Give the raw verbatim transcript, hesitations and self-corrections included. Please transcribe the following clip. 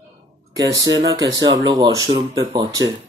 कैसे ना कैसे हम लोग वॉशरूम पे पहुंचे।